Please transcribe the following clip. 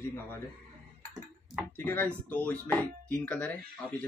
आवाज़ है, ठीक है गाइस। तो इसमें 3 कलर है, आप ये।